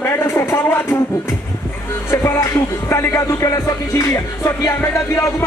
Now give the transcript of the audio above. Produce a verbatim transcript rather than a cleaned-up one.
Merda, só falo adubo. Cê fala adubo, tá ligado que olha só quem diria. Só que a merda vira alguma.